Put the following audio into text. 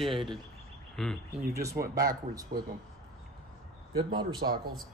And you just went backwards with them. Good motorcycles.